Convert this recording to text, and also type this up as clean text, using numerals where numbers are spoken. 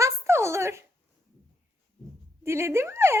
Pasta olur. Diledin mi?